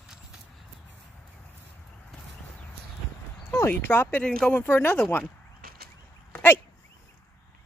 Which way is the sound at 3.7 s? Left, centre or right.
Left.